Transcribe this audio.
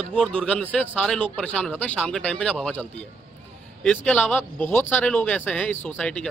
बदबू और दुर्गंध से सारे लोग परेशान हो जाते हैं शाम के टाइम पे जब हवा चलती है। इसके अलावा बहुत सारे लोग ऐसे हैं इस सोसाइटी के।